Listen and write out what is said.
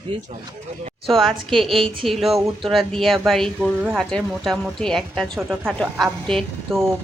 So আজকে এই ছিল উত্তরা দিয়াবাড়ি গরুর হাটের মোটামুটি একটা ছোটোখাটো আপডেট। তো।